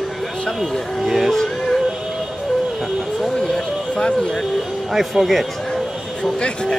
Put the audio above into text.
Some years. Yes. 4 years, 5 years. I forget. Forget.